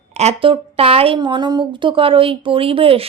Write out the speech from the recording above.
এতটাই মনোমুগ্ধকর ওই পরিবেশ।